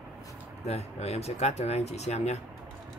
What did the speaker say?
Đây, rồi em sẽ cắt cho các anh chị xem nhé.